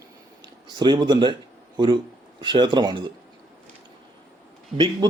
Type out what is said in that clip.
ശ്രീബുദ്ധന്റെ ഒരു ക്ഷേത്രമാണിത്. ബിഗ്.